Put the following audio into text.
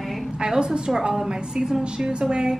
I also store all of my seasonal shoes away.